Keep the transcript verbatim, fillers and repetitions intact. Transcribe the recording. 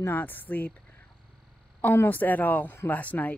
Not sleep almost at all last night.